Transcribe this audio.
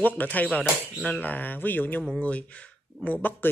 Quốc để thay vào đâu, nên là ví dụ như mọi người mua bất kỳ.